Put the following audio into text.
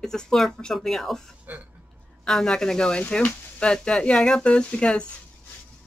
It's a slur for something else. I'm not going to go into. But yeah, I got those because